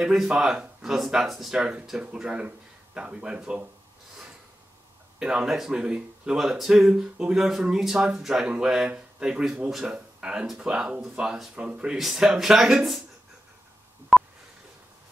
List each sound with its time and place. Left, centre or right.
0.0 s speech: centre
1.6 s speech: centre
5.2 s speech: centre
11.5 s speech: centre
14.1 s a sound: centre